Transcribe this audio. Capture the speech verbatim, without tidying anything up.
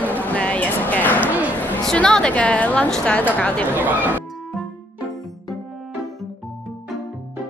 唔同嘅嘢食嘅。嗯，算啦，我哋嘅 lunch 就喺度搞掂。